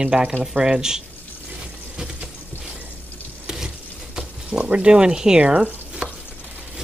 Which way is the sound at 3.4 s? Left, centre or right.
Centre.